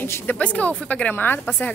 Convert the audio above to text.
Depois que eu fui pra Gramado, pra Serra